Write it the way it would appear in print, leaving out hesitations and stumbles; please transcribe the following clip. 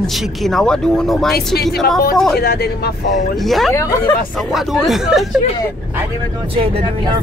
Chicken. What do you know my chicken? This him a fowl. Chicken and then him a fowl. Yeah. Then him a So what do you Yeah. I never know. Jada doing her.